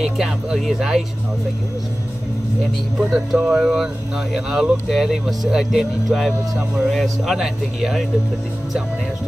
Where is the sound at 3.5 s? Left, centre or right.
Centre.